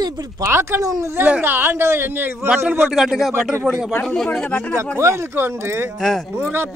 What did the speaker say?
இப்படி பார்க்கணும்னு தான் இந்த ஆண்டவன் என்னை பட்டன் போட்டு காட்டுங்க, பட்டன் போடுங்க, பட்டன் போடுங்க. இந்த கோயிலுக்கு வந்து பூரா.